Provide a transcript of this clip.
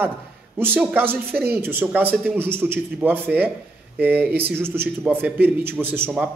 O seu caso é diferente. O seu caso você tem um justo título de boa-fé. Esse justo título de boa-fé permite você somar